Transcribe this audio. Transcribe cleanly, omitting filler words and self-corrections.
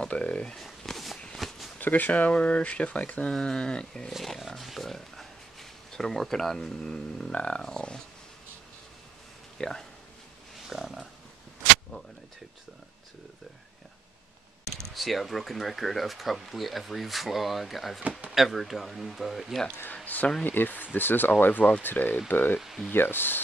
All day. Took a shower, stuff like that. Yeah. But that's what I'm working on now. Yeah. Gonna. Oh, and I taped that to there, yeah. So yeah, broken record of probably every vlog I've ever done, but yeah. Sorry if this is all I vlogged today, but yes.